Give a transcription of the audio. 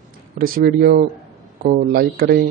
और इस वीडियो को लाइक करें।